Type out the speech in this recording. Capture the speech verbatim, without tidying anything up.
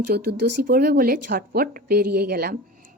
চতুর্দশী পড়বে বলে ঝটপট বেরিয়ে গেলাম।